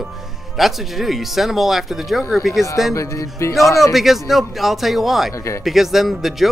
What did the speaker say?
That's what you do. You send them all after the Joker because then... No, I'll tell you why. Okay. Because then the Joker.